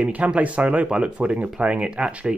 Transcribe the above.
You can play solo, but I look forward to playing it actually